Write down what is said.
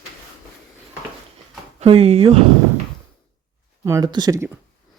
അയ്യോ, മടുത്തു ശരിക്കും.